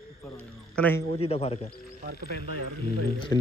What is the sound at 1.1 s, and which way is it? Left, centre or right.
Speech, centre.